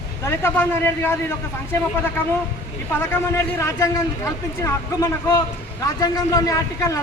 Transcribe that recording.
దళిత బంధు అనేది కాదు, ఇది ఒక సంక్షేమ పథకము. ఈ పథకం అనేది రాజ్యాంగం కల్పించిన హక్కు మనకు. రాజ్యాంగంలోని ఆర్టికల్